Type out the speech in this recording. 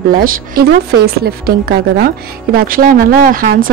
Plus. இதுவும் face லிஃப்டிங்காக தான். இது ஆக்சுவலாக என்னால் ஹேண்ட்ஸ்.